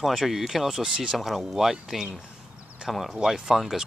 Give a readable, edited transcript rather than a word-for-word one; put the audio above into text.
I want to show you, you can also see some kind of white thing coming out, white fungus.